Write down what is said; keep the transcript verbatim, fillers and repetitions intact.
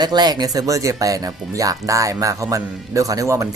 แรกๆในเซิร์ฟเวอร์ Japan นะผมอยากได้มากเพราะมันด้วยความที่ว่ามัน